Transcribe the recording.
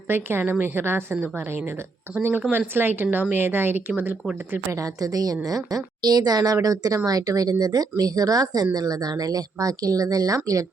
ാണ് മിഹ്റാസ് എന്ന് പറയുന്നത്. അപ്പോൾ നിങ്ങൾക്ക് മനസ്സിലായിട്ടുണ്ടാവും ഏതായിരിക്കും അതിൽ കൂട്ടത്തിൽ പെടാത്തത് എന്ന്. ഏതാണ് അവിടെ ഉത്തരമായിട്ട് വരുന്നത്? മിഹ്റാസ് എന്നുള്ളതാണ് അല്ലേ. ബാക്കിയുള്ളതെല്ലാം.